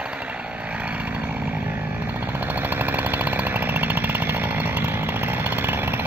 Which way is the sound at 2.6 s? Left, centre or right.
Right.